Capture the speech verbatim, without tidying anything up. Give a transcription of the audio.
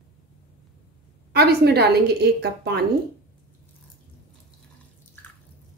अब इसमें डालेंगे एक कप पानी।